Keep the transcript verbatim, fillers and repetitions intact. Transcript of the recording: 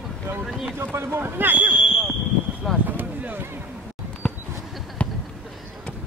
По-любому.